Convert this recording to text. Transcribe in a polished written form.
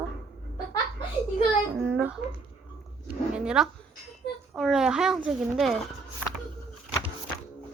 이거 아니라 원래 하얀색인데.